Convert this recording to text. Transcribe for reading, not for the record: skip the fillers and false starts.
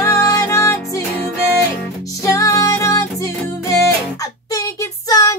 Shine on to me, shine on to me. I think it's time.